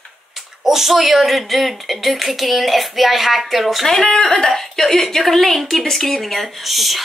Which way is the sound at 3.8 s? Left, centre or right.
Centre.